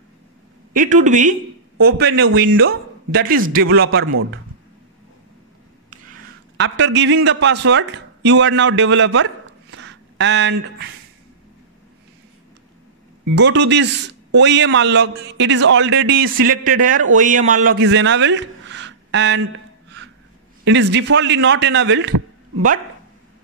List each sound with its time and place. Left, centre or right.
0.7 s speech: right
2.0 s a man's voice: right
3.6 s a man's voice: right
6.5 s speech: right
13.2 s a man's voice: right